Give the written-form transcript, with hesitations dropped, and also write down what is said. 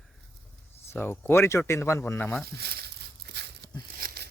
So ಕೋರಿ ಚೊಟ್ಟಿಂದ ಪನ್ಪುನ್ ನಮ್ಮ.